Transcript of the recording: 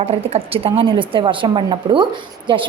Water అయితే ఖచ్చితంగా నిలుస్తాయి వర్షం పడినప్పుడు.